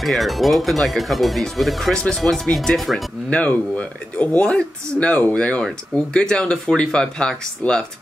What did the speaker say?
Here, we'll open like a couple of these. Will the Christmas ones be different? No. What? No, they aren't. We'll get down to 45 packs left.